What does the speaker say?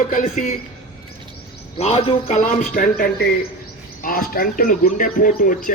కలిసి రాజు కలాం స్టంట్ అంటే ఆ స్టంట్ను గుండెపోటు వచ్చే.